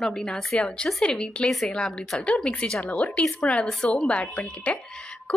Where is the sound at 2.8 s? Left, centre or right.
Left.